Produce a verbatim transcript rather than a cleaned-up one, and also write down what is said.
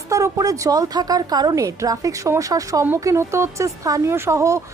রাস্তার উপরে জল থাকার কারণে ট্রাফিক সমস্যার সম্মুখীন হতে হচ্ছে স্থানীয় সহ।